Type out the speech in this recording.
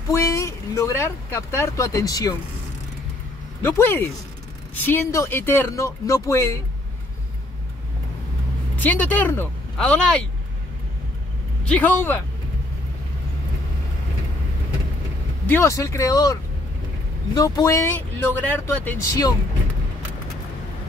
Puede lograr captar tu atención. No puede. Siendo eterno, no puede. Siendo eterno, Adonai, Jehová, Dios el Creador, no puede lograr tu atención.